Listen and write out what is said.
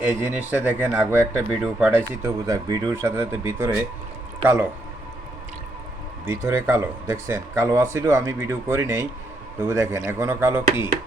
এই জিনিসটা দেখেন, আগে একটা ভিডিও পাঠাইছি, তবু দেখ ভিডিওর সাথে সাথে ভিতরে কালো, ভিতরে কালো, দেখছেন কালো আসিল, আমি ভিডিও করি নাই, তবু দেখেন এখনও কালো কি।